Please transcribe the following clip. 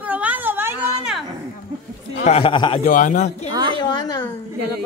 Probado, va, Joana. Joana. ¿Quién es Joana?